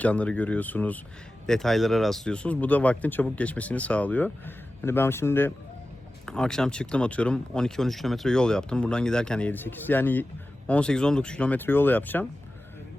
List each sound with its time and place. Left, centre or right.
0.0 s speech: centre